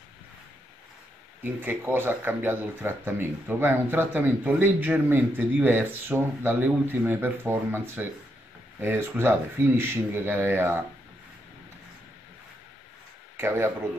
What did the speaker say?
in che cosa ha cambiato il trattamento, ma è un trattamento leggermente diverso dalle ultime performance, scusate, finishing che aveva prodotto.